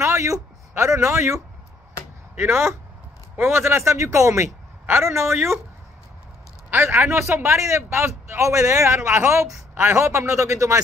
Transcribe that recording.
Know you. I don't know you. You know? When was the last time you called me? I don't know you. I know somebody that was over there. I hope I'm not talking to my.